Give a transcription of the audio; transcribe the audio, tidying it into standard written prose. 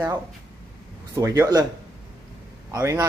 แล้ว สวยเยอะเลย เอาง่าย